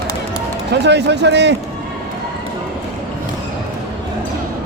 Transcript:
천천히 천천히.